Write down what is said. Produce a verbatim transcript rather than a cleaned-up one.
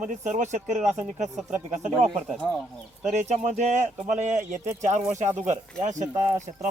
मध्ये सर्व शेतकरी रासायनिक खत सतरा पिकासाठी वापरतात. हो हो. तर याच्यामध्ये तुम्हाला या- येत्या चार वर्ष अगोदर या शेता क्षेत्रा.